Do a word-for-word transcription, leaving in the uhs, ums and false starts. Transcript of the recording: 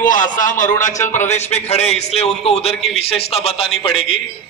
वो आसाम, अरुणाचल प्रदेश में खड़े, इसलिए उनको उधर की विशेषता बतानी पड़ेगी।